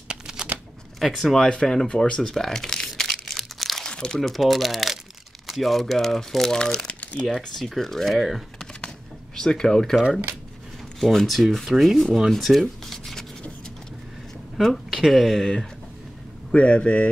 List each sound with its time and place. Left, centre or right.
0.1 s shuffling cards: centre
0.9 s speech: centre
1.5 s speech: centre
2.2 s speech: centre
3.0 s crunch: centre
3.9 s crumpling: centre
4.2 s speech: centre
6.6 s speech: centre
7.2 s speech: centre
8.8 s a sound: centre
11.0 s speech: centre
12.3 s rub: centre
14.6 s speech: centre
16.5 s speech: left